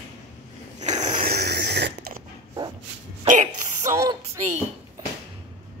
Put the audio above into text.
It's salty.